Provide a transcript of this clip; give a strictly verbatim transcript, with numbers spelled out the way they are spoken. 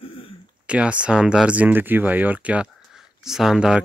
क्या शानदार ज़िंदगी भाई, और क्या शानदार।